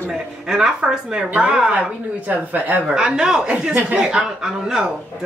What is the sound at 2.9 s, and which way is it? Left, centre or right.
Speech, centre.